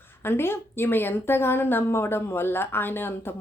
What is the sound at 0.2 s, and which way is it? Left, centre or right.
Speech, left.